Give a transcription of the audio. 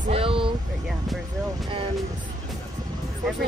Brazil. Yeah, Brazil. And